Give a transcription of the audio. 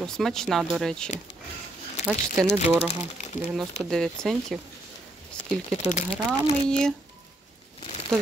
Смачна, до речі. Бачите, недорого. 99 центів. Скільки тут грами є?